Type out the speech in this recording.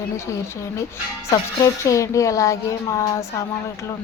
Share చేయండి, subscribe చేయండి. అలాగే మా సామాన్లు ఎట్లా.